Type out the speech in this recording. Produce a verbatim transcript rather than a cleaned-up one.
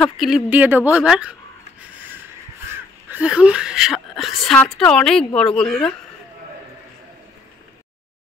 সব ক্লিপ দিয়ে দেবো এবার। দেখুন ছাদটা অনেক বড় বন্ধুরা।